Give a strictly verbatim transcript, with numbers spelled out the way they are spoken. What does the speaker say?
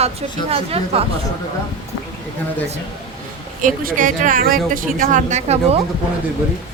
সাতষট্টি হাজার পাঁচশো টাকা। এখানে দেখেন, একুশ ক্যারেটের আরো একটা সীতাহার দেখাবো। কিন্তু পৌনে দুই ভরি।